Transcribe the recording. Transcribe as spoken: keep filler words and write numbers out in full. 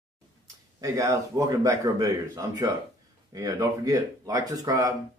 Hey guys, welcome to Backyard Billiards. I'm Chuck. You know, don't forget, like, subscribe,